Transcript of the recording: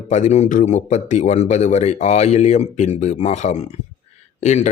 11:39 வரை ஆயில்யம், பின்பு மகம். இன்றைய.